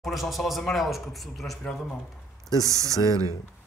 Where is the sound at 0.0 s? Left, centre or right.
Centre.